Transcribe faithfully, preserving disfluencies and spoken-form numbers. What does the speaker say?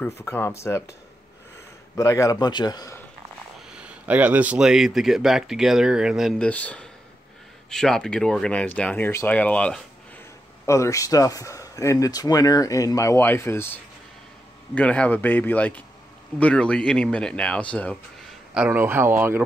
Proof of concept. But I got a bunch of, I got this lathe to get back together, and then this shop to get organized down here. So I got a lot of other stuff, and it's winter, and my wife is gonna have a baby like literally any minute now, so I don't know how long it'll